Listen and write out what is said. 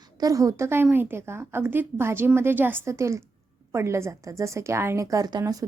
तर होतं काय माहिती आहे का, अगदी भाजीमध्ये जास्त तेल पडलं जातं. जसं की आळणी करतानासुद्धा.